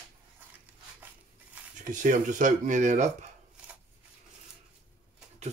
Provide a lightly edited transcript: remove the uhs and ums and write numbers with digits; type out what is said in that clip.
As you can see, I'm just opening it up.